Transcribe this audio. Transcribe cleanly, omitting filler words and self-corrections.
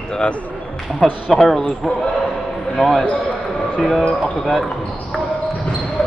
To us. Oh, Cyril as well. Nice. Tio, Okovat.